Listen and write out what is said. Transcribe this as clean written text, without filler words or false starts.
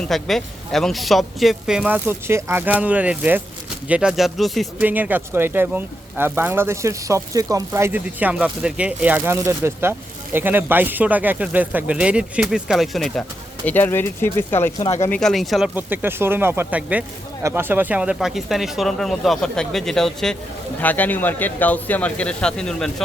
থাকবে। এবং সবচেয়ে ফেমাস হচ্ছে আগানুরের ড্রেস, যেটা জাদ্রুসি স্প্রিংয়ের কাজ করে এটা। এবং বাংলাদেশের সবচেয়ে কম প্রাইসে দিচ্ছি আমরা আপনাদেরকে এই আগানুরের ড্রেসটা। এখানে 2200 টাকা একটা ড্রেস থাকবে, ready three piece collection. এটা ready three piece collection. আগামীকাল ইনশাল্লাহ প্রত্যেকটা শোরুমে অফার থাকবে। পাশাপাশি আমাদের পাকিস্তানি শোরুমটার মধ্যে অফার থাকবে, যেটা হচ্ছে ঢাকা নিউ মার্কেট, গাউসিয়া মার্কেটের সাথে নূর ম্যানশন।